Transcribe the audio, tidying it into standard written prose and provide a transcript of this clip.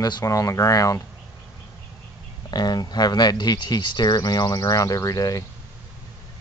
This one on the ground and having that DT stare at me on the ground every day.